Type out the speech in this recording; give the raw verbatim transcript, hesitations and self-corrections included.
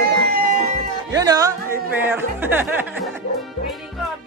Yun oh, ay pera. Feeling ko,